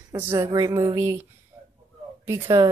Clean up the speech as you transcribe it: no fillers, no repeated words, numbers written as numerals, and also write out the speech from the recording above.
This is a great movie because.